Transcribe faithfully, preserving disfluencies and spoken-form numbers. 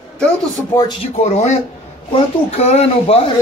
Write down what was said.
Tanto o suporte de coronha, quanto o cano, barra.